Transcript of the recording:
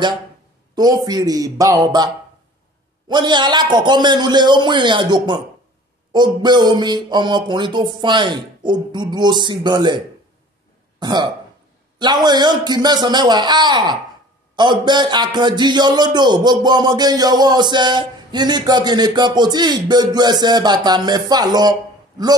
Tó fi rè bá ọba. Wọ́n ní alákọ̀ọ́kọ́ mẹ́nulé, ó mú ìrìn àjò pọ̀n, ó gbé omi, ọmọkùnrin tó fáìn, ó dúdú, ó sígbọnlẹ̀. Làwọn èèyàn ń kí mẹ́sàn-án mẹ́wàá. Ọgbẹ́ Àkànjí yọ lódò, gbogbo ọmọge ń yọwọ́ ọṣẹ, kíní kan kìnì kan, kò tí ì gbé ju ẹsẹ̀ bàtà 6 lọ.